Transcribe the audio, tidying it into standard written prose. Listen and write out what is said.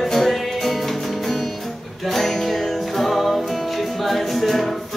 But I can't stop keep myself.